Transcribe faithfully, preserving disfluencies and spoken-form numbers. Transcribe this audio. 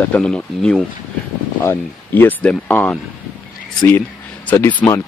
That are not new. And yes, them on. See? So this man